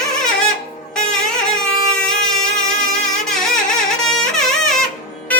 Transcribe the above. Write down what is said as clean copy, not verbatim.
(no speech)